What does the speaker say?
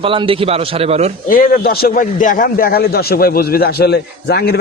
পালান দেখি 12 12.5-র। এই যে দর্শক ভাই দেখান, দেখালে দর্শক ভাই বুঝবি যে আসলে জাহাঙ্গীর।